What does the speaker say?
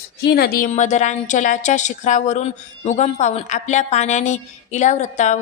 ही नदी मंदराचलाच्या शिखरावरून उगम पावून आपल्या पाण्याने इलावृत्तावर.